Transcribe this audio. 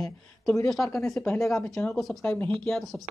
तो video start करने से पहले अगर आपने चैनल को सब्सक्राइब नहीं किया तो सब्सक्राइब।